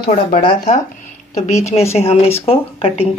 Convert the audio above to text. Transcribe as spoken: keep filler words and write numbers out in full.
थोड़ा बड़ा था तो बीच में से हम इसको कटिंग।